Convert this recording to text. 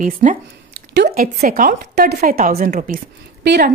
റുപ്പീസിന് to X account 35,000 rupees. ഇപ്പോൾ ഈ രണ്ട്